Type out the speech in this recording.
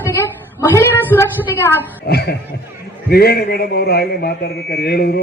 ಮಹಿಳೆಯರ ಸುರಕ್ಷತೆಗೆ. ತ್ರಿವೇಣಿ ಮೇಡಮ್ ಅವರು ಆಗಲೇ ಮಾತಾಡ್ಬೇಕಾದ್ರೆ ಹೇಳಿದ್ರು.